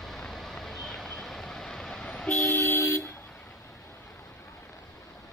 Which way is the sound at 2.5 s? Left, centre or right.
Left.